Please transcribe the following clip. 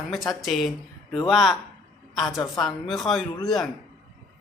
ไม่ชัดเจน หรือว่าอาจจะฟังไม่ค่อยรู้เรื่อง